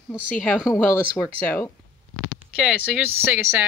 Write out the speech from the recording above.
We'll see how well this works out. Okay, so here's the Sega Saturn.